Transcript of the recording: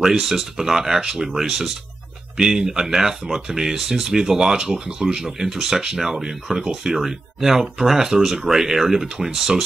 Racist but not actually racist, being anathema to me seems to be the logical conclusion of intersectionality and critical theory. Now, perhaps there is a gray area between.